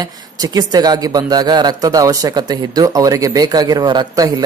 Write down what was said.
ಚಿಕಿತ್ಸೆಗಾಗಿ ಬಂದಾಗ ರಕ್ತದ ಅವಶ್ಯಕತೆ ಇದ್ದು ಅವರಿಗೆ ಬೇಕಾಗಿರುವ ರಕ್ತ ಇಲ್ಲ.